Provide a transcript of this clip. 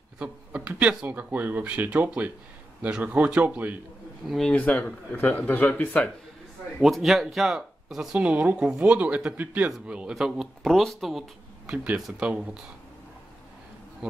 Это пипец он какой вообще теплый. Даже какой теплый. Ну, я не знаю, как это даже описать. Вот я засунул руку в воду, это пипец был. Это вот просто вот пипец. Это вот.